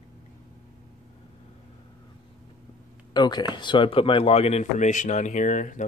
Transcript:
Okay, so I put my login information on here. Now